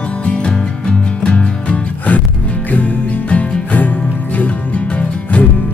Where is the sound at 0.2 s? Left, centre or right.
Left.